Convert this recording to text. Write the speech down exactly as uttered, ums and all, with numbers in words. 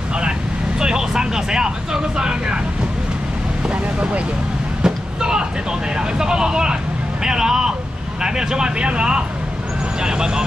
好来，最后三个谁要？最后三个起来。三个个过去。走啊！这多济啦。十八多来。没有了啊，来没有千万不要了啊！加两百块。